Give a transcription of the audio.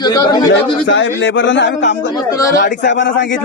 साहेब, लेबरला नाही, आम्ही काम महाडिक साहेबांना सांगितलं.